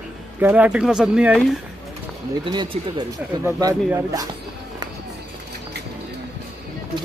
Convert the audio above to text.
कह रहे एक्टिंग पसंद नहीं आई। इतनी अच्छी तो करी। पता नहीं यार।